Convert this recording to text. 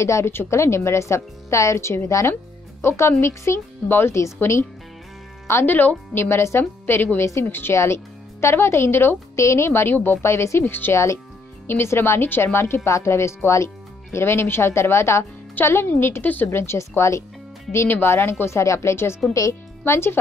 5-6 చుక్కల నిమ్మరసం. తయారు చేయ విధానం: ఒక మిక్సింగ్ బౌల్ తీసుకుని అందులో నిమ్మరసం, పెరుగు వేసి మిక్స్ చేయాలి. తర్వాత ఇందులో తేనె మరియు బొప్పాయి వేసి మిక్స్ చేయాలి. ఈ మిశ్రమాన్ని చర్మానికి ప్యాక్లా వేసుకోవాలి. 20 నిమిషాల తర్వాత చల్లని నీటితో శుభ్రం చేసుకోవాలి. దీన్ని వారానికి ఒకసారి అప్లై చేసుకుంటే మంచి